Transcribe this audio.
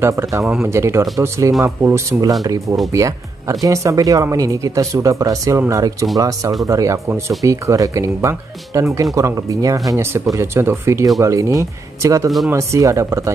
Bertambah menjadi Rp259.000. Artinya sampai di halaman ini kita sudah berhasil menarik jumlah saldo dari akun Shopee ke rekening bank. Dan mungkin kurang lebihnya hanya seperti saja untuk video kali ini. Jika teman-teman masih ada pertanyaan